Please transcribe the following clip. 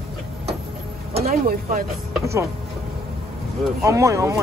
On moi fat. Which one? On moi.